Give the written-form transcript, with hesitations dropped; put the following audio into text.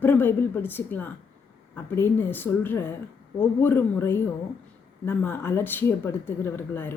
அப்புறம் பைபிள் படிச்சுக்கலாம் அப்படின்னு சொல்கிற ஒவ்வொரு முறையும் நம்ம அலட்சியப்படுத்துகிறவர்களாக.